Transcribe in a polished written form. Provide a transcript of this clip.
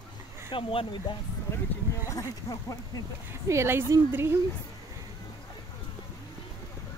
Come one with us. Murag inyo, come one with us. Realizing dreams.